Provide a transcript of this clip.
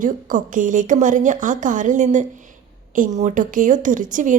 ഒരു കൊക്കയിലേക്ക് മറിഞ്ഞ ആ കാറിൽ നിന്ന് എങ്ങോട്ടൊക്കെയോ തെറിച്ച് വീണ.